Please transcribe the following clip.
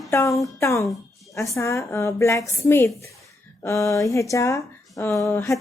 Tong tong असा black Smith ह्याच्या.